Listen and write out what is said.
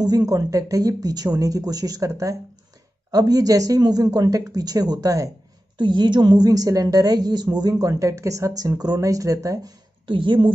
Moving contact है ये पीछे होने की कोशिश करता है। अब ये जैसे ही मूविंग कॉन्टैक्ट पीछे होता है तो ये जो मूविंग सिलेंडर है ये इस मूविंग कॉन्टैक्ट के साथ सिंक्रोनाइज्ड रहता है। तो ये।